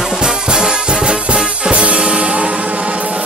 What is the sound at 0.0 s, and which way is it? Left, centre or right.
Music, centre.